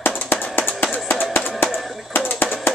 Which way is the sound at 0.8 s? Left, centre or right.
Left.